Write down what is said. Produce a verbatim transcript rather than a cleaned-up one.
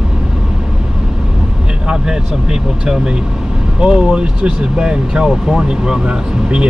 And I've had some people tell me, oh, well, it's just as bad in California. Well, that's B.